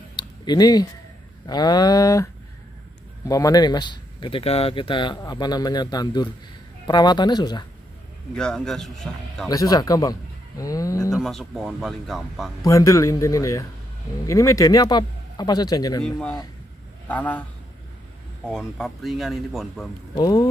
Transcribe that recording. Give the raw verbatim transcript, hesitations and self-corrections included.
Ini ah umpamanya nih Mas, ketika kita apa namanya tandur, perawatannya susah? Enggak, enggak susah, gampang. Enggak susah, gampang. Hmm. Ini termasuk pohon paling gampang. Bandel intinya ini ya. Hmm. Ini medianya apa apa saja jenengan? Ini mah tanah pohon papringan, ini pohon bambu. Oh.